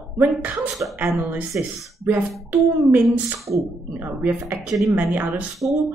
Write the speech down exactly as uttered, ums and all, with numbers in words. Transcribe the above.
When it comes to analysis, we have two main schools. Uh, we have actually many other schools.